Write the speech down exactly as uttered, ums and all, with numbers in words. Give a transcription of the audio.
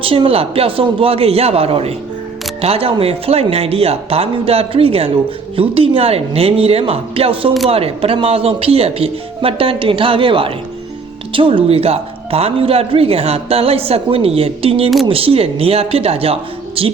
ချင်းမလာပျောက်ဆုံးသွားခဲ့ရပါတော့တယ်။ဒါကြောင့်ပဲ Flight ကိုးဆယ်ကဘာမြူဒါတြိဂံလို့လူသိများတဲ့နယ်မြေထဲမှာပျောက်ဆုံးသွားတဲ့ပထမဆုံးဖြစ်ရပ်အဖြစ်မှတ်တမ်းတင်ထားခဲ့ပါတယ်။တချို့လူတွေကဘာမြူဒါတြိဂံဟာသံလိုက်စက်ကွင်းတွေရဲ့တည်ငြိမ်မှုမရှိတဲ့နေရာဖြစ်တာကြောင့် G